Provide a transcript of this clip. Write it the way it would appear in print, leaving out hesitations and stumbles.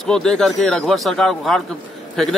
को दे करके रघुवर सरकार को उखाड़ फेंकने।